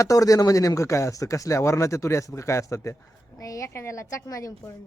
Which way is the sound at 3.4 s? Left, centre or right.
Left.